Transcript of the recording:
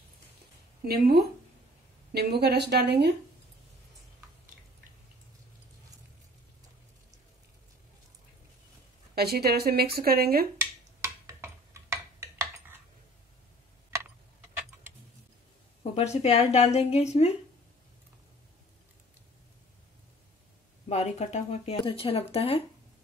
नींबू का रस डालेंगे। अच्छी तरह से मिक्स करेंगे। ऊपर से प्याज डाल देंगे इसमें, बारीक कटा हुआ प्याज अच्छा लगता है।